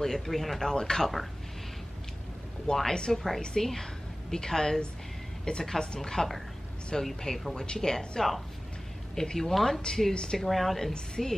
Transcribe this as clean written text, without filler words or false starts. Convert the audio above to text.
A $300 cover. Why so pricey? Because it's a custom cover, so you pay for what you get. So if you want to stick around and see